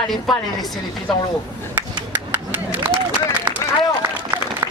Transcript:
N'allez pas les laisser les pieds dans l'eau. Alors,